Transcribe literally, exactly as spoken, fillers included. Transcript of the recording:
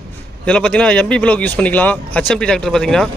இதில் பார்த்தீங்கன்னா MP ப்ளோக்கு use பண்ணிக்கலாம். ஹெச்எம்டி டிராக்டர் பார்த்தீங்கன்னா.